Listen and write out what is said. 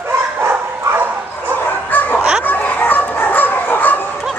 Go up.